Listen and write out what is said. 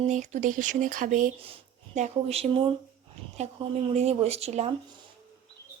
একটু দেখে শুনে খাবে। দেখো কিসে মোড়, দেখো আমি মুড়ি নিয়ে বসছিলাম।